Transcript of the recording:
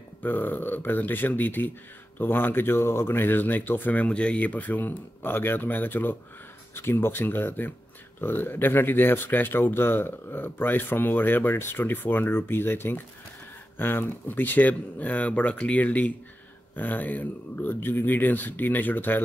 Presentation दी थी, तो वहाँ के जो ऑर्गेनाइजर्स ने एक तोहफे में मुझे ये परफ्यूम आ गया, तो मैं कहा चलो इसकी अनबॉक्सिंग कर देते हैं। तो definitely they have scratched out the price from over here, but it's 2400 rupees I think. पीछे बड़ा क्लियरली जो इंग्रेडिएंट्स डीनेचर्ड।